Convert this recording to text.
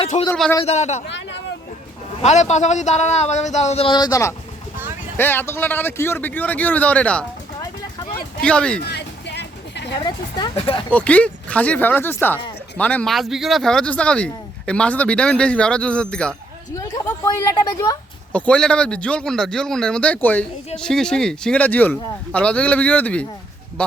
ছবি তোল, পাশাপাশি দাঁড়াটা। আরে পাশাপাশি দাঁড়া না, পাশাপাশি দাঁড়া, পাশাপাশি দাঁড়া। এ এতগুলো টাকাতে কি করে বিক্রি করে কি করবি তোর এটা? কি খাবি? ও কি খাসির ফেবড়া চুস্তা? মানে মাছ বিক্রি করে ফেবড়া চুস্তা খাবি? এই মাছে তো ভিটামিন বেশি ফেবড়া চুস্তার দিকা। জিওল খাবো, কইলাটা বেজবো। ও কইলাটা বেচবি? জিওল কোনটা? জিওল কোনটা এর মধ্যে? কই শিঙি, শিঙি, শিঙিটা জিওল। আর বাদ বাকিগুলো বিক্রি করে দিবি? বাহ।